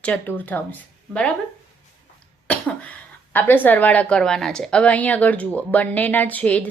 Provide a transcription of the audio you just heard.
ચતુર્થાંશ, બરાબર? આપણે સરવાળા કરવાના છે. હવે અહીંયા આગળ જુઓ, બંનેના છેદ.